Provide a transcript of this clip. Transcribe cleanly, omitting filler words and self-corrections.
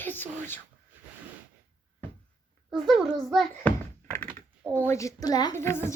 Pes vuracağım. Hızlı vur hızlı. Oo, acıttı la. Biraz.